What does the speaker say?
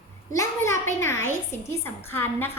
และเวลาไปไหนสิ่งที่สำคัญนะคะ